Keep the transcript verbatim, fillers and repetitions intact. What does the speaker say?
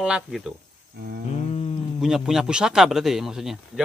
Sholat gitu. Hmm. Punya punya pusaka berarti maksudnya.